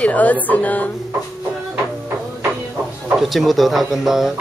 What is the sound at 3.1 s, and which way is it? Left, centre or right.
Speech, centre.